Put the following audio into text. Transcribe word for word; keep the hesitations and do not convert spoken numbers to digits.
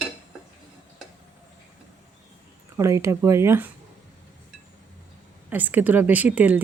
কড়াইটা বয়াইয়া আজকে তোরা বেশি তেল।